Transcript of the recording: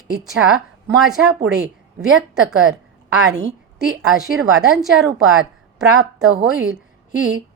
इच्छा माझ्यापुढे व्यक्त कर आणि ती आशीर्वादांच्या रूपात प्राप्त होईल ही.